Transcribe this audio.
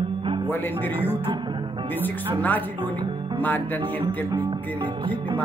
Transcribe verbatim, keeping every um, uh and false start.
walla e nder YouTube. Mbiɗa sikki so naati ɗo ni ma dañ hen gueɗe gueɗe tiɗɗe ma.